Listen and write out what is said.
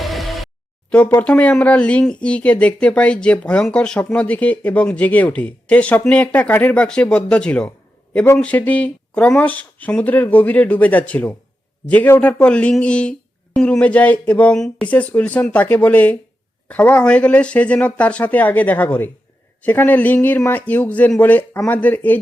তো প্রথমে আমরা লিং ই কে দেখতে পাই যে ভয়ঙ্কর স্বপ্ন দেখে এবং জেগে ওঠে। সে স্বপ্নে একটা কাঠের বাক্সে বদ্ধ ছিল এবং সেটি ক্রমশ সমুদ্রের গভীরে ডুবে যাচ্ছিল। জেগে ওঠার পর লিং ই রুমে যায় এবং মিসেস উইলসন তাকে বলে খাওয়া হয়ে গেলে সে যেন তার সাথে আগে দেখা করে। সেখানে লিং ইর মা ইউকজেন বলে আমাদের এই